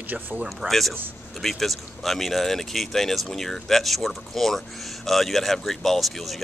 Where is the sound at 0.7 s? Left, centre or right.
Centre.